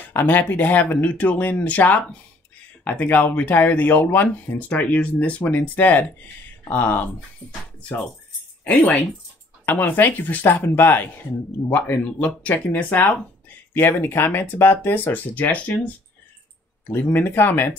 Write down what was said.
I'm happy to have a new tool in the shop. I think I'll retire the old one and start using this one instead. So anyway, I want to thank you for stopping by and checking this out. If you have any comments about this or suggestions, leave them in the comments.